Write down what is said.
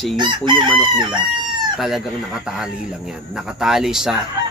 Yun po yung manok nila, talagang nakatali lang yan. Nakatali sa